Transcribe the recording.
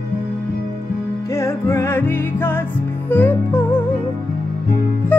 Get ready, God's people.